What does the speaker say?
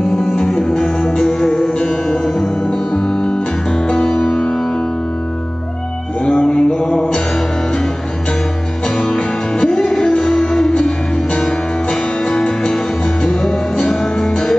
And I'm lost behind.